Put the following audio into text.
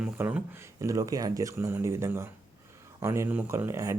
ముక్కలను ఇందులోకి యాడ్ చేసుకుందామండి. ఈ విధంగా ఆనియన్ ముక్కలను యాడ్.